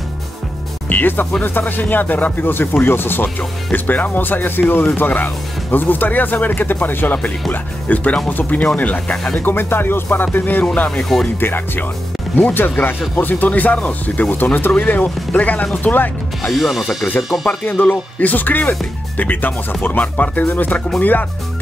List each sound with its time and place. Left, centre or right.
0.8 s speech: left
3.7 s speech: left; by 9.4 s centre
9.4 s speech: left
16.4 s speech: centre
17.7 s speech: left